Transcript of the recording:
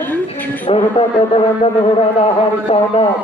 మిగతా పెద్దలందరినీ కూడా ఆహ్వానిస్తా ఉన్నా.